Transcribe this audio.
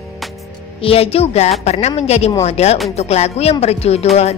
Ia juga pernah menjadi model untuk lagu yang berjudul.